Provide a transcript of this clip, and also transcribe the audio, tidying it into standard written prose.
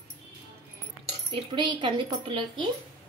ఇప్పుడు ఈ కందిపప్పులోకి